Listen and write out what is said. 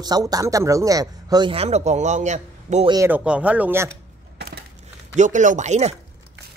6 850 ngàn, hơi hám đồ còn ngon nha, bô e đồ còn hết luôn nha. Vô cái lô 7 nè.